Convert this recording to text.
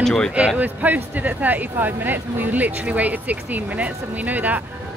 Enjoyed that. It was posted at 35 minutes and we literally waited 16 minutes, and we know that.